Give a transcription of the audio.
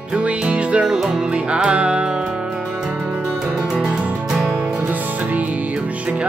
To ease their lonely hearts to the city of Chicago.